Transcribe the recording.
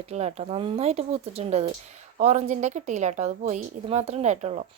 കേട്ടോ. നന്നായിട്ട് പൂത്തിട്ടുണ്ട്. അത് ഓറഞ്ചിന്റെ കിട്ടിയില്ല കേട്ടോ, അത് പോയി. ഇത് മാത്രമേ ഉണ്ടായിട്ടുള്ളൂ.